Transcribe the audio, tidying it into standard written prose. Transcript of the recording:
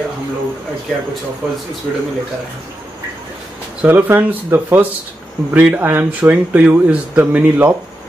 हम लोग क्या कुछ ऑफर्स इस वीडियो में लेकर आए हैं। So hello friends, the first breed I am showing to you is the mini lop.